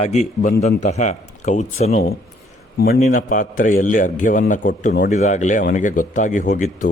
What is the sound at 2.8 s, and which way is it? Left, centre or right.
A man's voice, left.